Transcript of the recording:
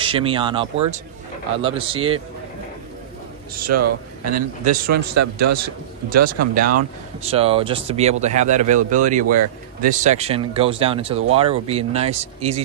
Shimmy on upwards. I'd love to see it. So, and then this swim step does come down. So just to be able to have that availability where this section goes down into the water would be a nice, easy.